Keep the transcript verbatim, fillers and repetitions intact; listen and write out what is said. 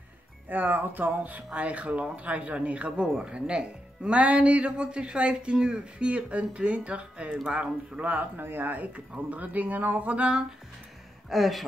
Uh, althans, eigen land, hij is daar niet geboren, nee. Maar in ieder geval, het is vijftien uur vierentwintig. En waarom zo laat? Nou ja, ik heb andere dingen al gedaan. Uh,